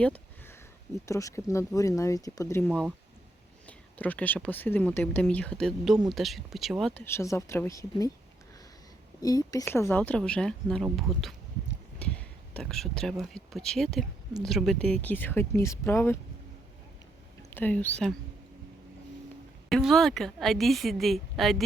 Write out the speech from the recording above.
І трошки б на дворі навіть і подрімала. Трошки ще посидимо та й будемо їхати додому, теж відпочивати. Ще завтра вихідний. І післязавтра вже на роботу. Так що треба відпочити, зробити якісь хатні справи. Та й усе. Івака, аді сюди, аді.